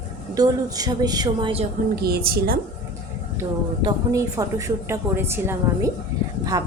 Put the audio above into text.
দোল উৎসবের সময় যখন গিয়েছিলাম, তো তখন এই ফটোশ্যুটটা করেছিলাম আমি।